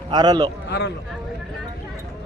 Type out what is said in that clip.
ಆರಲ್ಲು. ಆರಲ್ಲು.